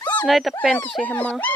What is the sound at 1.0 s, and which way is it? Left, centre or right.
Speech, left.